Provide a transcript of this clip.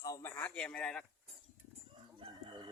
เขามาหาแกไม่ได้นัก